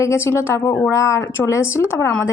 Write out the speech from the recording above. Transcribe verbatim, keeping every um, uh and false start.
গেছিলো, তারপর ওরা আর চলে এসেছিলো, তারপর আমাদের।